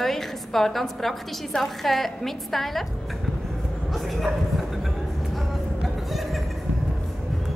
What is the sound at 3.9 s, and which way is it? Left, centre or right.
Bow-wow, centre.